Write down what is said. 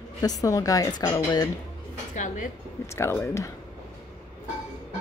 This little guy, it's got a lid. It's got a lid? It's got a lid.